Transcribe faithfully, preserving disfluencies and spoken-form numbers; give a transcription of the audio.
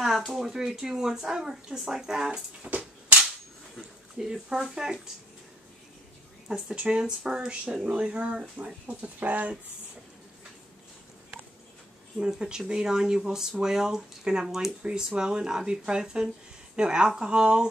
Five, four, three, two, one. It's over. Just like that. You did perfect. That's the transfer. Shouldn't really hurt. Might pull the threads. I'm gonna put your bead on. You will swell. You're gonna have a link for you swelling. Ibuprofen. No alcohol.